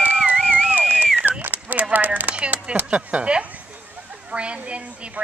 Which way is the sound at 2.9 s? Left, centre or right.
Right.